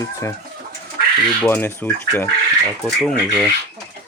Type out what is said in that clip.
Люба несучка, а потім уже.